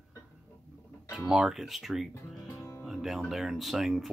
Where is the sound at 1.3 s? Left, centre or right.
Centre.